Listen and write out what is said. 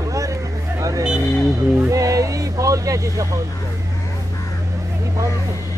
अरे ये फाउल क्या चीज का फाउल किया? ये फाउल।